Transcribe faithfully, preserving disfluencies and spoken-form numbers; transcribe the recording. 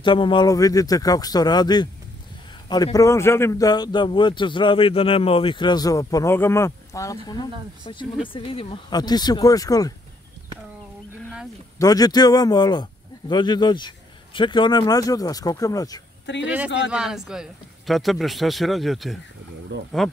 Tamo malo vidite kako se to radi. Ali prvo vam želim da, da budete zdravi i da nema ovih rezova po nogama. Hvala puno. Hoćemo da se vidimo. A ti si u kojoj školi? U gimnaziji. Dođi ti ovamo, alo. Dođi, dođi. Čekaj, ona je mlađa od vas. Koliko je mlađa? trinaest i dvanaest godina. Tata bre, šta si radio ti? Dobro. A,